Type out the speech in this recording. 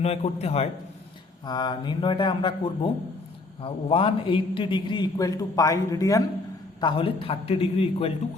নির্ণয় করতে হয়। নির্ণয়টা আমরা করব 180 degree equal to pi radian, তাহলে 30 degree equal to